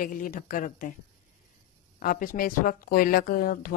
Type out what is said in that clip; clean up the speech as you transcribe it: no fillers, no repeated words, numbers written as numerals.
के लिए ढककर रख दें। आप इसमें इस वक्त कोयला का धुआं।